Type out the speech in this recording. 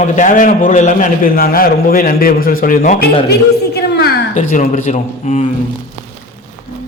நமக்கு தேவையான பொருள் எல்லாமே அனுப்பியிருந்தாங்க. ரொம்பவே நன்றி அப்படின்னு சொல்லி சொல்லியிருந்தோம். நல்லா இருக்கு. பிரி சீக்கிரமா. பிரிச்சிருவோம் பிரிச்சிருவோம். ம்.